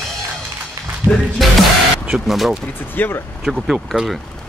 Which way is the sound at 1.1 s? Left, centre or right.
Centre.